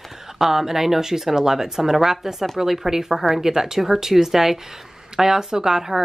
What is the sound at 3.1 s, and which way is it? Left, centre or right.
Speech, centre.